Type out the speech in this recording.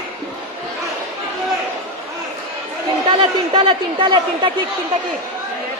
ତିନିଟା ଲେ, ତିନିଟା ଲେ, ତିନିଟା ଲେ, ତିନିଟା କିକ୍, ତିନିଟା କିକ୍।